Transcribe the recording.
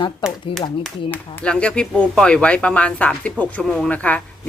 นัตโตะทีหลังอีกทีนะคะ หลังจากพี่ปูปล่อยไว้ประมาณ 36 ชั่วโมงนะคะ